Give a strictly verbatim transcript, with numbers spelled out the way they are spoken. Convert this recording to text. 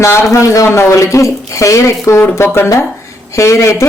నార్మల్గా ఉన్న వాళ్ళకి హెయిర్ ఎక్కువ ఊడిపోకుండా హెయిర్ అయితే.